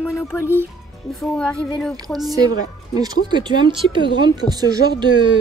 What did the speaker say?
Monopoly, il faut arriver le premier. C'est vrai. Mais je trouve que tu es un petit peu grande pour ce genre de...